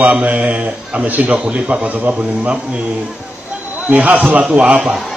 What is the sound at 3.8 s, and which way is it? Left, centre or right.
A man's voice, right.